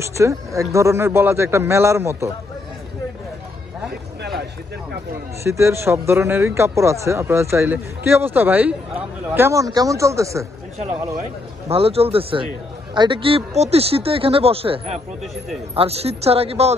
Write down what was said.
বসছে, এক ধরনের বলা যায় একটা মেলার মতো। শীতের সব ধরনেরই কাপড় আছে, আপনারা চাইলে। কি অবস্থা ভাই, কেমন কেমন চলতেছে? ভালো ভাই, ভালো চলতেছে। আর এটা কি প্রতি শীতে এখানে বসে? হ্যাঁ, প্রতি শীতে। আর শীত ছাড়া কি পাওয়া